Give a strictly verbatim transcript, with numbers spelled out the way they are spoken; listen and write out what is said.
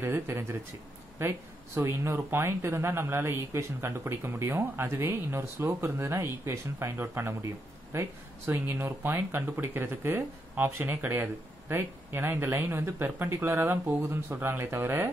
தெரிஞ்சிருச்சு, right? So இன்னொரு point இருந்தால் நம்மளால ஈக்குவேஷன் கண்டுபிடிக்க முடியும். அதுவே இன்னொரு ஸ்லோப் இருந்ததுன்னா equation find out பண்ண முடியும், ரைட்? ஸோ இங்கே இன்னொரு பாயிண்ட் கண்டுபிடிக்கிறதுக்கு ஆப்ஷனே கிடையாது, ரைட்? ஏன்னா இந்த லைன் வந்து பெர்பெண்டிகுலராக தான் போகுதுன்னு சொல்றாங்களே தவிர.